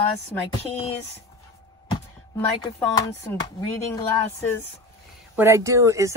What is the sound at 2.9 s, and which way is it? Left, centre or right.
Speech, centre.